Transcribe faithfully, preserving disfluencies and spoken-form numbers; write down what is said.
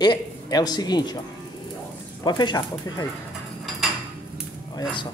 E é o seguinte, ó. Pode fechar, pode fechar aí. Olha só.